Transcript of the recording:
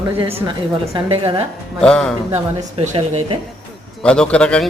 రెండు చేసిన ఇవాళ సండే కదా, మంచిగా తిందామని స్పెషల్గా అయితే. అదొక రకంగా.